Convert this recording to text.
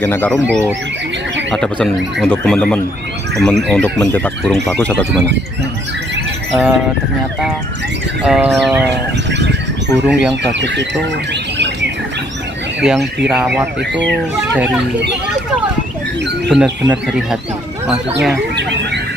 Akar rumput. Ada pesan untuk teman-teman untuk mencetak burung bagus atau gimana? Ternyata burung yang bagus itu yang dirawat itu dari benar-benar dari hati. Maksudnya.